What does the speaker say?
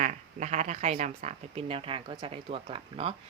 นะคะ ถ้าใครนำ3ไปเป็นแนวทางก็จะได้ตัวกลับเนาะ